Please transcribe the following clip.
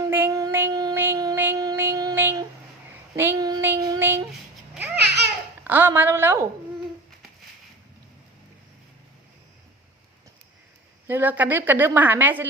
นิ่งนิ่งนิ่งนิ่งนิ่งนิ่ง นิ่งนิ่งนิ่ง เออมาเร็วเร็ว เร็วๆกระดึบกระดึบมาหาแม่สิ